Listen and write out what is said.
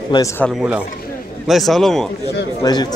الله يسخر المولى، الله يسهل الأمور، الله يجيب.